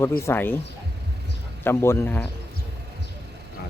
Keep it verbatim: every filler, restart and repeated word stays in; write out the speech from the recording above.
ตพิสัย ตำบลนะฮะ